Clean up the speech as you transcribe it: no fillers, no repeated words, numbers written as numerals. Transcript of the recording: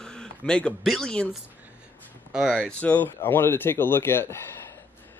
Mega billions. All right, so I wanted to take a look at